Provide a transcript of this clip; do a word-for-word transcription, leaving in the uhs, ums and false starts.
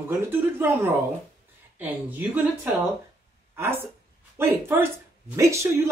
I'm gonna do the drum roll, and you're gonna tell us. Wait, first, make sure you